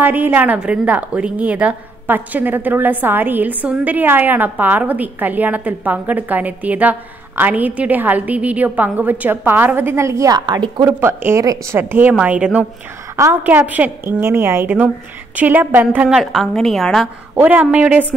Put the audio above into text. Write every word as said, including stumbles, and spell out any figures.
സാരിയിലാണ് വൃന്ദ ഒരുങ്ങിയത്. പച്ച നിറത്തിലുള്ള സാരിയിൽ സുന്ദരിയായാണ് പാർവതി കല്യാണത്തിൽ പങ്കെടുക്കാനെത്തിയത്. അനിയത്തിയുടെ ഹൽദി വീഡിയോ പങ്കുവച്ച് പാർവതി നൽകിയ അടിക്കുറിപ്പ് ഏറെ ശ്രദ്ധേയമായിരുന്നു. ആ ക്യാപ്ഷൻ ഇങ്ങനെയായിരുന്നു: ചില ബന്ധങ്ങൾ അങ്ങനെയാണ്, ഒരമ്മയുടെ.